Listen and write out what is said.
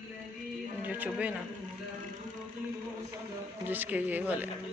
जो चुभे ना, जिसके ये वाले।